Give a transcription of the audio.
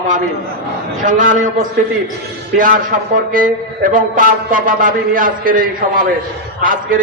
আমিন। সংগ্রামী উপস্থিতি, পিয়ার সম্পর্কে এবং 5 দফা দাবি নিয়ে আজকের এই সমাবেশ। আজকের।